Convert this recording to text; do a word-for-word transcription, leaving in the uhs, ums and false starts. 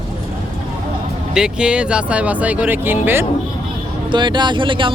দেখে যাচাই বাছাই করে কিনবেন। তো এটা আসলে কেমন?